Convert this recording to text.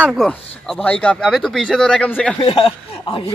आपको? अब भाई काफी, अबे तू पीछे तो रह कम से कम यार, आगे।